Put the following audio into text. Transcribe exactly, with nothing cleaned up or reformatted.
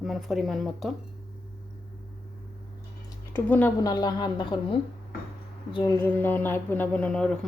আমার পরিমাণ মতো। একটু বুনা বুনা রান্না করমু, জোল জোল নাই, বুনা বুনা। এরকম।